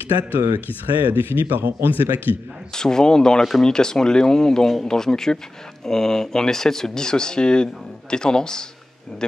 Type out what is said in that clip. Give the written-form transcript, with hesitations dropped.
Diktat qui serait défini par on ne sait pas qui. Souvent, dans la communication de Léon dont je m'occupe, on essaie de se dissocier des tendances, des